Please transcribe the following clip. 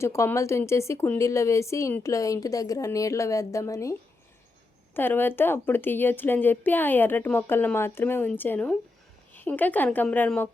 కొమ్మలు తుంచేసి కుండీల్లో వేసి ఇంటి దగ్గర నీడలో వేద్దామని, తర్వాత అప్పుడు తీయొచ్చులని చెప్పి ఆ ఎర్రటి మొక్కలను మాత్రమే ఉంచాను. ఇంకా కనకాంబరాల మొక్క.